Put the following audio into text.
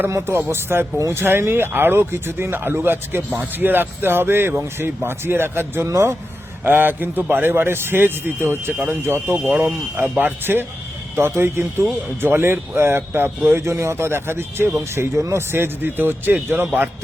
মতো অবস্থায় পৌঁছায়নি। আরও কিছুদিন আলু গাছকে বাঁচিয়ে রাখতে হবে এবং সেই বাঁচিয়ে রাখার জন্য কিন্তু বারে বারে সেচ দিতে হচ্ছে, কারণ যত গরম বাড়ছে ততই কিন্তু জলের একটা প্রয়োজনীয়তা দেখা দিচ্ছে এবং সেই জন্য সেচ দিতে হচ্ছে। এর জন্য বাড়তি।